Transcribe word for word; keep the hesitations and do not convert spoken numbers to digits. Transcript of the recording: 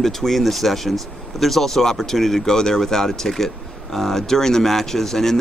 Between the sessions, but there's also opportunity to go there without a ticket uh, during the matches and in.